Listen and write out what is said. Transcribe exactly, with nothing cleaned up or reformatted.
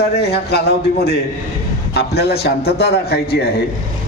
ह्या कालावधीमध्ये आपल्याला शांतता राखायची आहे.